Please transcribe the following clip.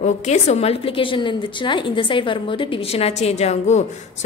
Okay, so multiplication இருந்துச்சுன்னா இந்த side வரும்போது டிவிஷனாக சேஞ்ச் ஆகும். ஸோ